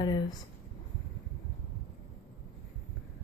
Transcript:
Is.